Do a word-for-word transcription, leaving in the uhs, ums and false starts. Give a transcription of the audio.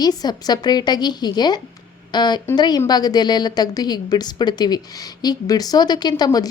ಸಪ್ ಸಪ್ರೇಟಾಗಿ ಹೀಗೆ ಅಂದರೆ ಹಿಂಭಾಗದ ಎಲೆ ಎಲ್ಲ ತೆಗೆದು ಹೀಗೆ ಬಿಡಿಸ್ಬಿಡ್ತೀವಿ. ಈಗ ಬಿಡಿಸೋದಕ್ಕಿಂತ ಮೊದಲು.